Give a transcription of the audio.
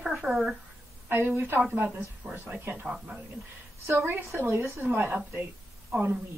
Prefer, I mean, we've talked about this before, so I can't talk about it again. So recently, this is my update on weed.